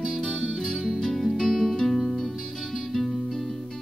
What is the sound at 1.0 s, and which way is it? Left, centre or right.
Music, centre.